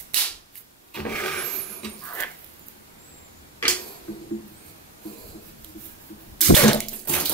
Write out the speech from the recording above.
(no speech)